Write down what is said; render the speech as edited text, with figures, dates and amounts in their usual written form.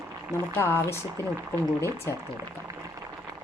നമുക്ക് ആവശ്യത്തിന് ഉപ്പും കൂടി ചേർത്ത് കൊടുക്കാം.